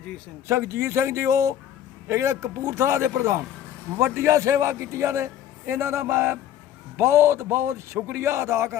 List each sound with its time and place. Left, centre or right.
0.4 s a man's voice: right